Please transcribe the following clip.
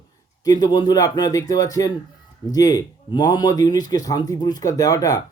কিন্তু বন্ধুরা, আপনারা দেখতে পাচ্ছেন যে মোহাম্মদ ইউনূসকে শান্তি পুরস্কার দেওয়াটা।